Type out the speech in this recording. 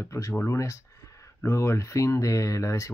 El próximo lunes, luego el fin de la